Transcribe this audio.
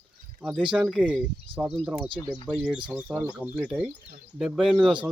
ఆ దేశానికి స్వాతంత్రం వచ్చి 77 సంవత్సరాలు కంప్లీట్ అయ్యి 78వ.